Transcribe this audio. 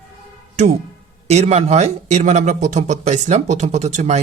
2 এর মান হয়, এর মান আমরা প্রথম পদ পাইছিলাম, প্রথম পদ হচ্ছে।